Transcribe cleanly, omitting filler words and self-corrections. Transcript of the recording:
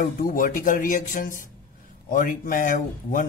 Have two vertical reactions or it may have one.